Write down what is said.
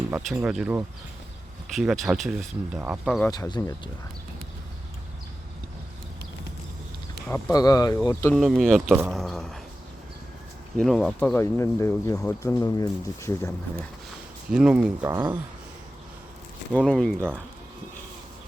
마찬가지로 귀가 잘 쳐졌습니다. 아빠가 잘생겼죠. 아빠가 어떤 놈이었더라. 이놈 아빠가 있는데 여기 어떤 놈이었는지 기억이 안 나네. 이놈인가? 요놈인가?